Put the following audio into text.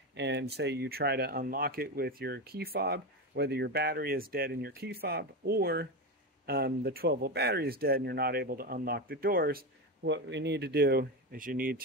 and say you try to unlock it with your key fob, whether your battery is dead in your key fob or the 12-volt battery is dead and you're not able to unlock the doors, what we need to do is you need